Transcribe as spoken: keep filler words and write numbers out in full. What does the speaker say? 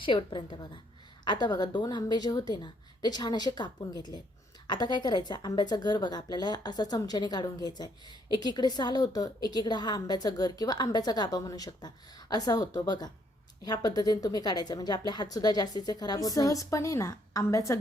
शेवटपर्यंत बघा. आता बघा, दोन आंबे जे होते ना ते छान असे कापून घेतले. आता काय करायचं, आंब्याचा गर बघा आपल्याला असा चमच्याने काढून घ्यायचा आहे. एकीकडे साल होतं, एकीकडे हा आंब्याचा गर किंवा आंब्याचा गाभा म्हणू शकता असा होतो. बघा, ह्या पद्धतीने तुम्ही काढायचं म्हणजे आपले हातसुद्धा जास्तीचे खराब होत नाही. सहजपणे ना आंब्याचा.